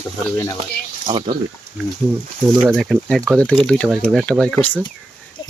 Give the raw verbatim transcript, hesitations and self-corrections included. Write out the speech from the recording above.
ধরবেন আবার। আবার ধরবে। হুম, বন্ধুরা দেখেন, এক গদের থেকে দুইটা বাইর করবে, একটা বাইর করছে।